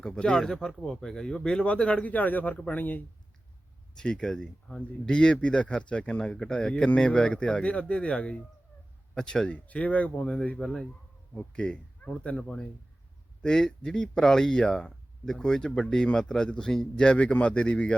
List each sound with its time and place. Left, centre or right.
0.0 s speech: centre
3.9 s speech: centre
9.6 s speech: left